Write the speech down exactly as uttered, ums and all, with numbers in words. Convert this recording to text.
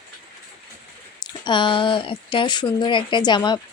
একটা সুন্দর একটা জামা।